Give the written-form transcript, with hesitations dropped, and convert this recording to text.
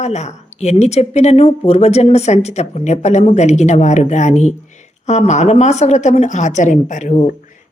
అలా ఎన్ని చెప్పినను పూర్వజన్మ సంచిత పుణ్యఫలము కలిగిన వారు గాని ఆ మాఘమాస వ్రతమును ఆచరింపరు.